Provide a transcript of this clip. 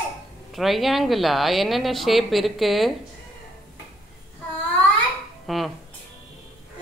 ட்ரையாங்கிளா? என்னென்ன ஷேப் இருக்கு? Heart. ம்.